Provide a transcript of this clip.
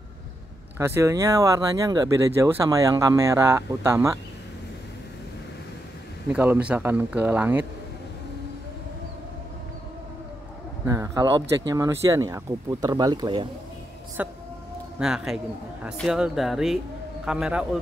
Hasilnya warnanya nggak beda jauh sama yang kamera utama. Ini kalau misalkan ke langit. Nah, kalau objeknya manusia nih, aku putar balik lah ya. Set. Nah, kayak gini hasil dari kamera.